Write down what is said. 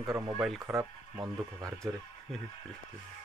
Mobile ଖରାପ, ମନ ଦୁଃଖ ଭାରି ଜୋରେ।